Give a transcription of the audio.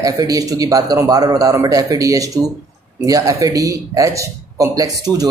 FADH2 की बात कर रहा हूँ, बार बार बता रहा हूँ बेटा, FADH2 या FADH complex 2 जो।